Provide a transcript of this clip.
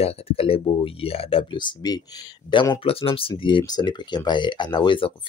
Katika lebo ya WCB, Diamond Platnumz ndiye msanii pekee ambaye anaweza.